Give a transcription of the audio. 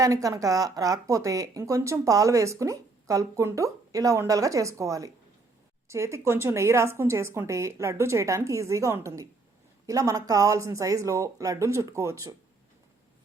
దానికి కనుక రాకపోతే ఇంకొంచెం పాలు వేసుకుని కలుపుకుంటూ ఇలా ఉండలుగా చేసుకోవాలి. చేతికి కొంచెం నెయ్యి రాసుకుని చేసుకుంటే లడ్డు చేయడానికి ఈజీగా ఉంటుంది. ఇలా మనకు కావాల్సిన సైజులో లడ్డూలు చుట్టుకోవచ్చు.